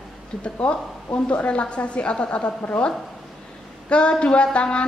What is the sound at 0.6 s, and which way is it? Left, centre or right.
A woman's voice, left.